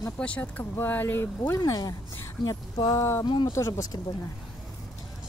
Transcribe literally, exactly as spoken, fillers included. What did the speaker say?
Площадка волейбольная. Нет, по-моему, тоже баскетбольная.